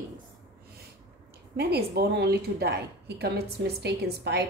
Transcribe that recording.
Man is born only to die. He commits mistake in spite.